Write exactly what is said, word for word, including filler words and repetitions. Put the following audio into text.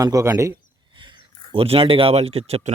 అనుకోకండి, ఒరిజినాలిటీ కావాలి చెప్తున్నా.